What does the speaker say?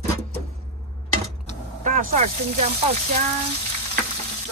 大蒜、生姜爆香。